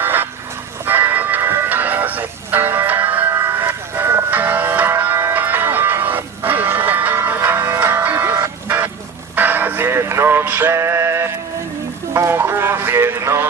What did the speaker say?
Zjednoczeni, duchu zjednoczeni.